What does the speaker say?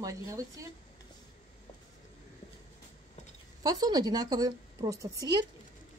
Малиновый цвет. Фасон одинаковый, просто цвет.